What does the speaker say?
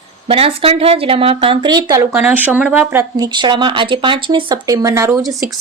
બનાસકાંઠા જિલ્લામાં કાંકરેજ તાલુકાના સમણવા પ્રાથમિક શાળામાં આજે 5મી સપ્ટેમ્બરના રોજ.